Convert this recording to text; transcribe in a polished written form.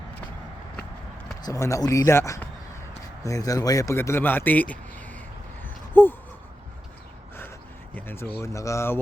Sa mga naulila. Ngayon sa pagdadalamati. Whew. Yan, so naka